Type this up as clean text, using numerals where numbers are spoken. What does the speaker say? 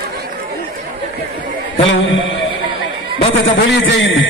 Hello, बहुत अच्छा, बोलिए जय हिंद।